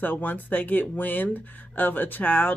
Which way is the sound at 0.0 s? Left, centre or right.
Left.